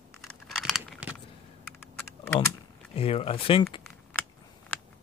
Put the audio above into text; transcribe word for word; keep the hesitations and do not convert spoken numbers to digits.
On here, I think.